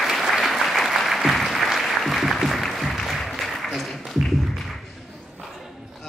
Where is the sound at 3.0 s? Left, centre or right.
Centre.